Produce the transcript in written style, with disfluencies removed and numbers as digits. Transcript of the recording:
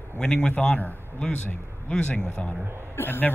Winning with honor, losing, losing with honor, and never.